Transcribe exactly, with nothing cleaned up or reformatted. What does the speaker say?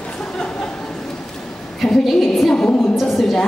係佢影完之後好滿足，笑咗。